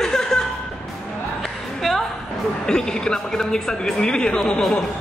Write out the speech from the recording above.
Ya. Ini kenapa kita menyiksa diri sendiri ya ngomong-ngomong?